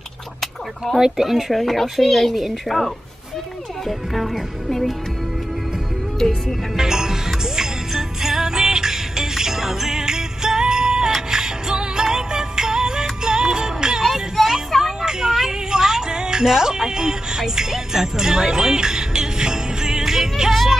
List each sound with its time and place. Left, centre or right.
0.9 s speech: centre
1.5 s speech: centre
6.8 s music: centre
14.0 s vehicle: centre
15.3 s music: centre